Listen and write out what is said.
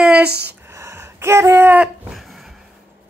Get it.